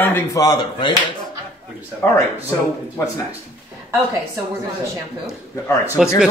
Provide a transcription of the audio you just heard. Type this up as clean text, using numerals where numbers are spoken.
Founding father, right? All right, so what's next? Okay, so we're going to shampoo. All right, so Let's get